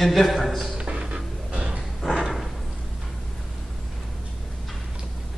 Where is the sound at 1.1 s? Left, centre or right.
Right.